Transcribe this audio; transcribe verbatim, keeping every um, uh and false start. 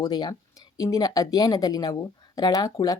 ಇಂದಿನ ಅಧ್ಯಯನದಲ್ಲಿ ನಾವು ರಳ ಕುಳ.